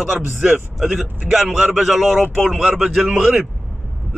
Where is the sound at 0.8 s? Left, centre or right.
Right.